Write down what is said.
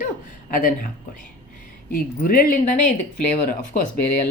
ಅದನ್ನು ಹಾಕ್ಕೊಳ್ಳಿ. ಈ ಗುರೆಳ್ಳಿಂದನೇ ಇದಕ್ಕೆ flavour, of course ಬೇರೆ ಎಲ್ಲ.